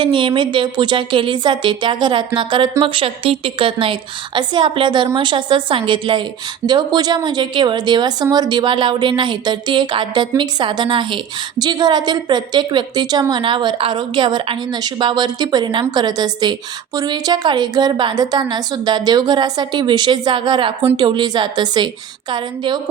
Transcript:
नियमित देवपूजा केली जाते त्या घरात नकारात्मक शक्ती टिकत नाहीत, असे आपल्या धर्मशास्त्रात सांगितले आहे. देवपूजा म्हणजे केवळ देवासमोर दिवा लावणे नाही, तर ती एक आध्यात्मिक साधना आहे, जी घरातील प्रत्येक व्यक्तीच्या मनावर, आरोग्यावर आणि नशिबावरती परिणाम करत असते. पूर्वीच्या काळी घर बांधताना सुद्धा देवघरासाठी विशेष जागा राखून ठेवली जात असे, कारण देव.